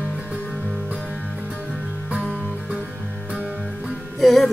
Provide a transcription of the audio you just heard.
Every